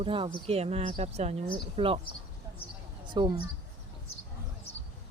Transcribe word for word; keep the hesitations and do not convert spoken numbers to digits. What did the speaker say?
ผู้เฒ่าผู้แก่มากับสาวยุเลาะ ชม